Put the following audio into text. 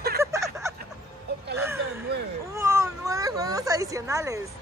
Wow, 9 juegos adicionales.